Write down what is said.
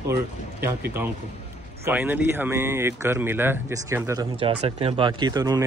और यहाँ के गांव को। फाइनली हमें एक घर मिला है जिसके अंदर हम जा सकते हैं। बाकी तो उन्होंने।